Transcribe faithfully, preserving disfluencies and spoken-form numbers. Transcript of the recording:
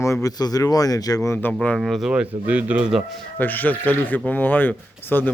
Мабуть, созрівання, чи як воно там правильно називається, дають дрозда. Так що зараз Калюхи допомагаю, садимо.